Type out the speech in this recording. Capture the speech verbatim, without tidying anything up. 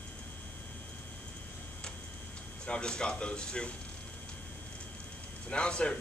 So now I've just got those two. So now instead of